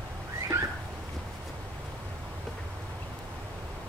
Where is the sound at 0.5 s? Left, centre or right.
Right.